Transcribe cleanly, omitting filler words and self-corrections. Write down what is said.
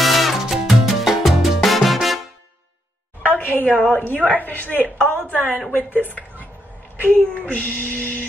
Okay, y'all, you are officially all done with this. Ping.